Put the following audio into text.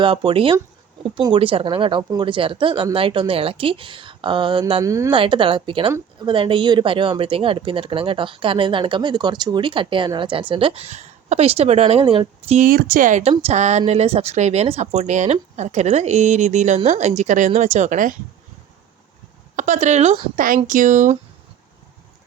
പൊടിയും ഉപ്പും കൂടി ചേർക്കണം കേട്ടോ. ഉപ്പും കൂടി ചേർത്ത് നന്നായിട്ടൊന്ന് ഇളക്കി നന്നായിട്ട് തിളപ്പിക്കണം. അപ്പോൾ വേണ്ട ഈ ഒരു പരുവാകുമ്പോഴത്തേക്കും അടുപ്പിൽ നിന്ന് എടുക്കണം കേട്ടോ. കാരണം ഇത് തണുക്കുമ്പോൾ ഇത് കുറച്ചുകൂടി കട്ട് ചെയ്യാനുള്ള ചാൻസ് ഉണ്ട്. അപ്പോൾ ഇഷ്ടപ്പെടുവാണെങ്കിൽ നിങ്ങൾ തീർച്ചയായിട്ടും ചാനൽ സബ്സ്ക്രൈബ് ചെയ്യാനും സപ്പോർട്ട് ചെയ്യാനും മറക്കരുത്. ഈ രീതിയിലൊന്ന് ഇഞ്ചിക്കറി ഒന്ന് വെച്ച് നോക്കണേ. അപ്പോൾ അത്രയേ ഉള്ളൂ. Thank you.